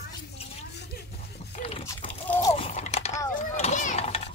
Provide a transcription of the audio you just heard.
Oh.